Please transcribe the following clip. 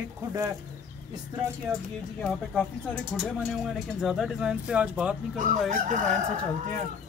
एक खुडा है इस तरह के। अब ये जी यहाँ पे काफ़ी सारे खुडे बने हुए हैं, लेकिन ज़्यादा डिज़ाइन पे आज बात नहीं करूँगा, एक डिज़ाइन से चलते हैं।